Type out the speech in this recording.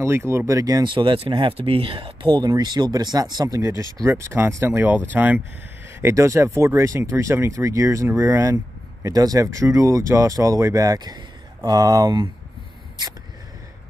Leak a little bit again, so that's going to have to be pulled and resealed, but it's not something that just drips constantly all the time. It does have Ford Racing 373 gears in the rear end. It does have true dual exhaust all the way back.